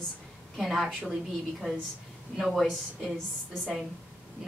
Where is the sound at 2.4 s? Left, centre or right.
Centre.